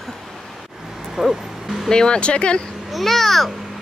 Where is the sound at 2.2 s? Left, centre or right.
Left.